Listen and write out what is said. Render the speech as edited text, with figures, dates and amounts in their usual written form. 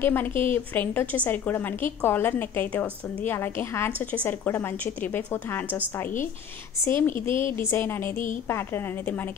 అలాగే మనకి ఫ్రంట్ వచ్చేసరికి కూడా మనకి కాలర్ నెక్ అయితే వస్తుంది. అలాగే హ్యాండ్స్ వచ్చేసరికి కూడా మంచి 3/4 హ్యాండ్స్ వస్తాయి. సేమ్ ఇదే డిజైన్ అనేది, ఈ ప్యాటర్న్ అనేది మనకి.